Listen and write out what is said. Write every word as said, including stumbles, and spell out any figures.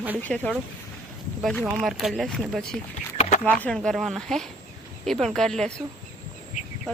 મળ્યું છે થોડું, પછી હોમવર્ક કરી લેશ ને પછી વાસણ કરવાના હે, એ પણ કરી લેશું.